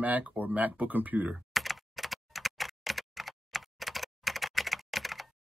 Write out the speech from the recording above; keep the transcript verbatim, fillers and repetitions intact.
Mac or MacBook computer.